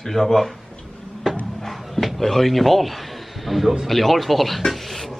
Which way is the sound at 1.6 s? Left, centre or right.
Centre.